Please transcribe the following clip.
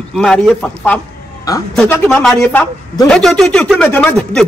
marié femme. Hein? C'est toi qui m'as marié femme. Donc, et tu me demandes.